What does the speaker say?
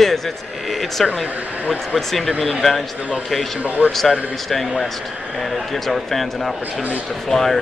It is. It certainly would seem to be an advantage to the location, but we're excited to be staying west, and it gives our fans an opportunity to fly or